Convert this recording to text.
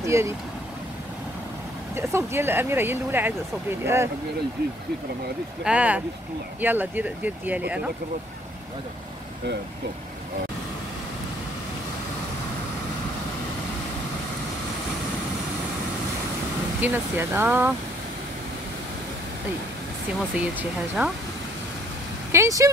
ديالي صوب ديال الأميرة هي الأولى، عاد صوب ديالي. اميره يجي الزيت راه ما غاديش تطلع. يلا دير ديالي أنا. صوب. دينا السيادة. اي سيمو زيد شي حاجة. كاين شي.